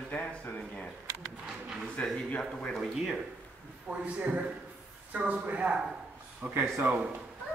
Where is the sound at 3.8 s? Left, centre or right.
Right.